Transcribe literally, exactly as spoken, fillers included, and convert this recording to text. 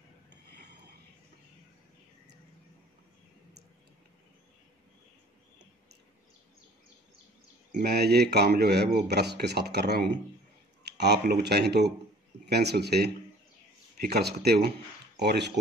मैं ये काम जो है वो ब्रश के साथ कर रहा हूँ, आप लोग चाहें तो पेंसिल से भी कर सकते हो। और इसको।